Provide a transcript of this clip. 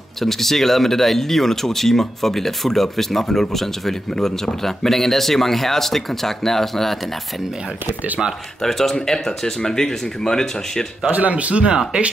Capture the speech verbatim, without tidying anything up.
Så den skal cirka lade med det der i lige under to timer, for at blive ladt fuldt op, hvis den var på nul procent selvfølgelig, men nu er den så på det der. Men den kan endda se, hvor mange hertz stikkontakten er og sådan noget der. Den er fandme, hold kæft, det er smart. Der er vist også en app der til, så man virkelig sådan kan monitor shit. Der er også et eller andet på siden her.